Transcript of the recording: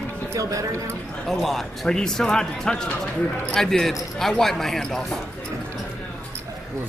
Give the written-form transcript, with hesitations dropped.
You feel better now? A lot. But you still had to touch it to do that. I did. I wiped my hand off.